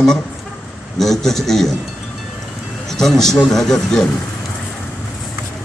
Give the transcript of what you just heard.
لعدة أيام حتى نوصلوا للهدف ديالنا.